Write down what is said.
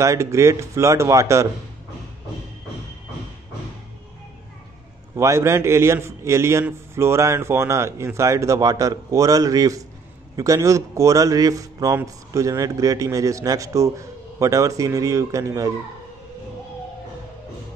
Great flood water. Vibrant alien flora and fauna inside the water. Coral reefs. You can use coral reef prompts to generate great images next to whatever scenery you can imagine.